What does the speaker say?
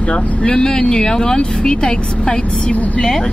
Le menu, hein, grande frite avec Sprite, s'il vous plaît.